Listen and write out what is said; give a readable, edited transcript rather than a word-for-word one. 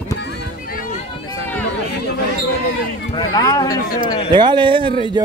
Relájense. Llegale, Henry.